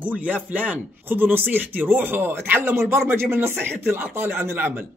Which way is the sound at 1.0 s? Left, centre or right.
Right.